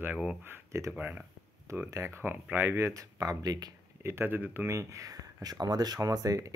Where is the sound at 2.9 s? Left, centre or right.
Right.